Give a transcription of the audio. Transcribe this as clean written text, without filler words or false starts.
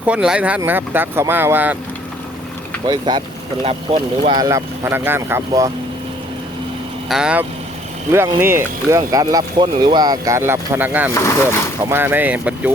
คนหลายท่านนะครับทักเข้ามาว่า บริษัทเพิ่นรับคนหรือว่ารับพนักงานครับบ่ เรื่องนี้เรื่องการรับคนหรือว่าการรับพนักงานเพิ่มเข้ามาในบรรจุ